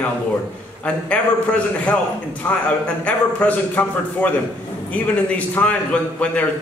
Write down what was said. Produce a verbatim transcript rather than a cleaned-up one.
Now, Lord. An ever-present help in time, an ever-present comfort for them, even in these times when, when they're